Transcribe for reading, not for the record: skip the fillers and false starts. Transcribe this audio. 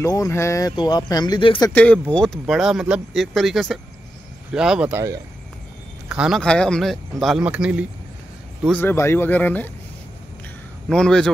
Loan है, तो आप फैमिली देख सकते हो, बहुत बड़ा, मतलब एक तरीके से क्या बताया यार। खाना खाया हमने, दाल मखनी ली, दूसरे भाई वगैरह ने नॉन वेज।